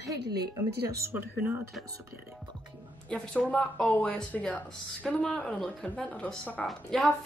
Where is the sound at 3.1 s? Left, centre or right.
Left.